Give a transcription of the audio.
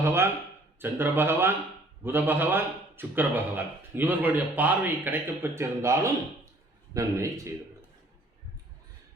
பகவான், சந்திர பகவான், புத பகவான், சுக்கிர பகவான் இவர்களுடைய பார்வை கிடைக்கப்பெற்றிருந்தாலும் நன்மையை செய்து.